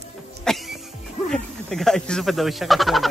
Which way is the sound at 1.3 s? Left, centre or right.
Centre.